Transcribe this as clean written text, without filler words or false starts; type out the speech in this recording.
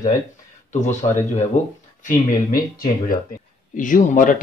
जाए तो वो सारे जो है वो फीमेल में चेंज हो जाते हैं। यूँ हमारा।